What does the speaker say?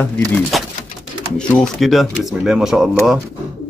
جديد. نشوف كده، بسم الله ما شاء الله.